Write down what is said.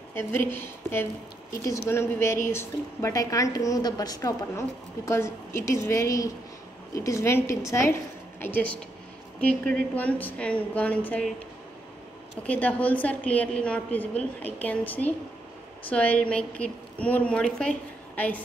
It is gonna be very useful, but I can't remove the burst stopper now because it is went inside. I just clicked it once and gone inside it. Okay, the holes are clearly not visible, I can see. So I'll make it more modify. I